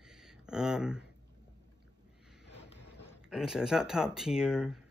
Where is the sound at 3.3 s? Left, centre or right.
Centre.